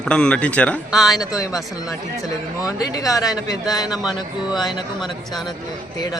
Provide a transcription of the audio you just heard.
ఎప్పుడన్నా నటించారా? ఆయనతో ఏం అసలు నటించలేదు. మోహన్ రెడ్డి గారు ఆయన పెద్ద ఆయన, ఆయనకు మనకు చాలా తేడా.